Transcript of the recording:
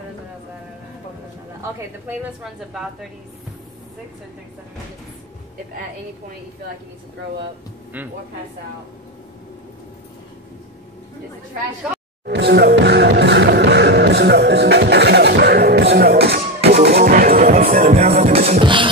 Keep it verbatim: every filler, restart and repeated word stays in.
Okay, the playlist runs about thirty-six or thirty-seven minutes. If at any point you feel like you need to throw up Mm. or pass out, it's a trash.